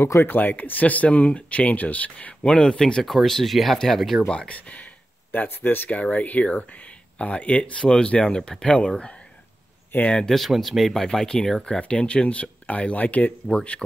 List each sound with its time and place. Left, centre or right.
0.2 s speech: left; by 4.2 s centre
4.5 s a sound: left
5.5 s speech: left
5.9 s speech: left
10.2 s speech: centre
11.2 s speech: centre; by 13.6 s left
13.6 s speech: centre